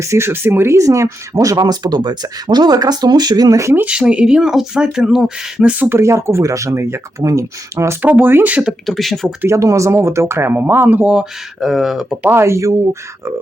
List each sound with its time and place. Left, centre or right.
0.0 s speech: right
0.8 s speech: right
1.3 s speech: right
1.8 s speech: right
3.3 s speech: right
3.8 s speech: centre
5.9 s speech: right
7.2 s speech: right
8.0 s speech: right
8.9 s speech: centre
9.5 s speech: right
10.5 s speech: right
11.0 s speech: centre
12.3 s speech: right